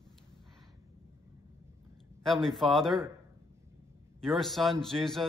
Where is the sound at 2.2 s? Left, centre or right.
Centre.